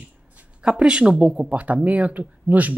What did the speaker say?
Capriche no bom comportamento, nos